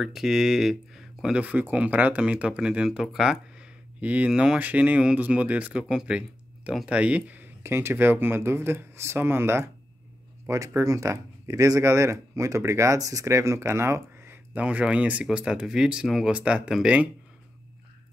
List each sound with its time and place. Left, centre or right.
0.0 s speech: centre
1.4 s speech: centre
4.3 s speech: centre
4.6 s speech: right
7.6 s speech: right
10.5 s speech: right
14.5 s speech: centre